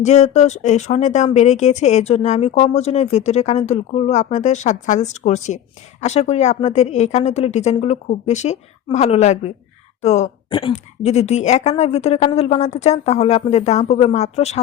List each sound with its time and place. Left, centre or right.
0.0 s speech: left